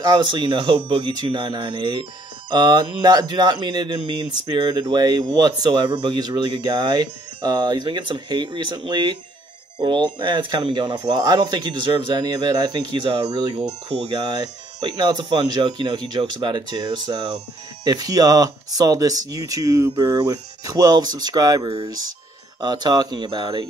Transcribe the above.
Obviously, you know, Boogie2998. Do not mean it in a mean-spirited way whatsoever. Boogie's a really good guy. He's been getting some hate recently. Well, it's kind of been going on for a while. I don't think he deserves any of it. I think he's a really cool guy. But, you know, it's a fun joke. You know, he jokes about it too. So, if he saw this YouTuber with 12 subscribers talking about it,